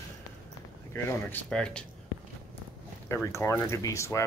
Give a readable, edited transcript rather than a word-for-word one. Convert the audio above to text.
Like, I don't expect every corner to be swept.